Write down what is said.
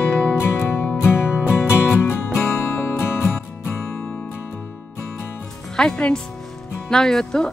hi friends, ನಾವಿವತ್ತು